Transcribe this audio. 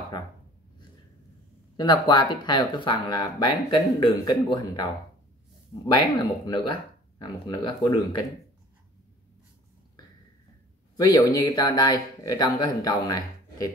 Rồi. Chúng ta qua tiếp theo cái phần là bán kính đường kính của hình tròn. Bán là một nửa của đường kính. Ví dụ như ta đây, ở trong cái hình tròn này thì.